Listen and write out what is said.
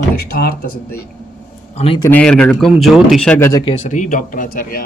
இஷ்டார்த்த சித்தை. அனைத்து நேயர்களுக்கும் ஜோதிஷ கஜகேசரி டாக்டர் ஆச்சாரியா.